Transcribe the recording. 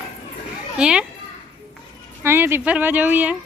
હે, અહીંયાથી ફરવા જવું હે?